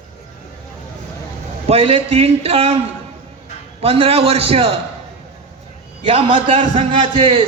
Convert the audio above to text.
पहिले 3 टर्म 15 वर्ष या मतदारसंघाचे.